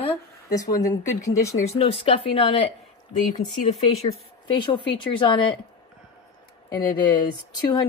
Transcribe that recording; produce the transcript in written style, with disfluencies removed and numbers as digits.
This one's in good condition. There's no scuffing on it. You can see the facial features on it. And it is 200.